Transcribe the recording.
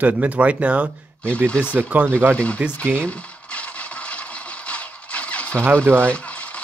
To admit right now, maybe this is a con regarding this game. So how do I?